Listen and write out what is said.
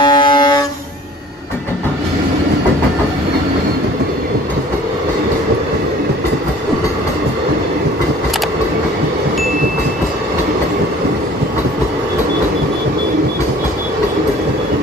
(no speech)